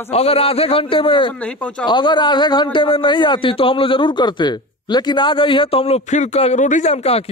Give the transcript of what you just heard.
अगर आधे घंटे में नहीं आती तो हम लोग जरूर करते, लेकिन आ गई है तो हम लोग फिर रोड ही जाम कहाँ।